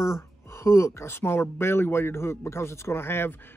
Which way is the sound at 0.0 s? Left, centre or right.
Left.